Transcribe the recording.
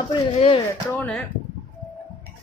அப்புறம் இது ட்ரோனு.